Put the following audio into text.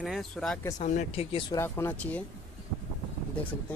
हैं सुराख के सामने ठीक ये सुराख होना चाहिए, देख सकते हैं।